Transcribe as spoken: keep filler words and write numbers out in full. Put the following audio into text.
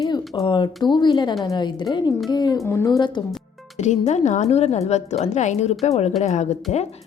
Two wheeler ಏನಾರು ಇದ್ದರೆ ನಿಮಗೆ ಮುನ್ನೂರ ತೊಂಬತ್ತರಿಂದ ನಾನ್ನೂರ ನಲ್ವತ್ತು, ಅಂದರೆ ಐನೂರು ರೂಪಾಯಿ ಒಳಗಡೆ ಆಗುತ್ತೆ.